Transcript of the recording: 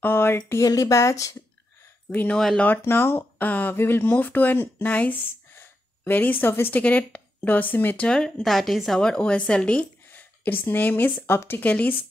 Or TLD batch, we know a lot now. We will move to a nice, very sophisticated dosimeter, that is our OSLD. Its name is optically